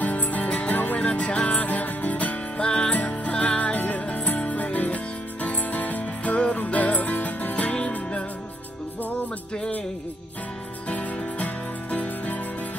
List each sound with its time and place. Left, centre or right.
0.0 s music: left
1.0 s music: left
10.9 s music: left